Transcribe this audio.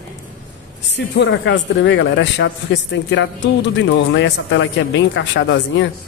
Se por acaso tremer, galera, é chato porque você tem que tirar tudo de novo, né? E essa tela aqui é bem encaixadazinha.